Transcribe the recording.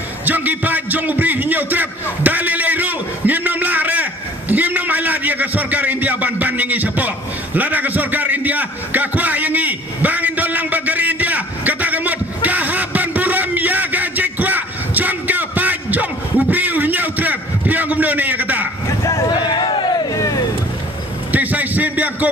Jong ki paid jong u Bri Hynñiewtrep, da lei lei ruh ngim nym lah re, ngim nym ailad ïa ka sorkar India ban ban ïa ngi shapoh. Lada ka sorkar India ka kwah ïa ngi ba ngin don lang bad ka ri India, kata ka mut ka hap ban burom ïa ka jingkwah jong ka paid jong u Bri u Hynñiewtrep. Phi ong kumno ne ïa kata? Te sa shisien biang ko.